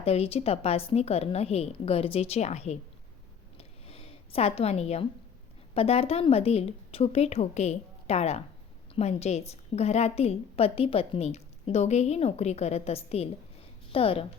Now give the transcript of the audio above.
पातळीची तपासणी करणं हे गरजेचे आहे. सातवा नियम, पदार्थांमधील छुपे ठोके टाळा. म्हणजेच घरातील पती पत्नी दोघेही नोकरी करत असतील तर.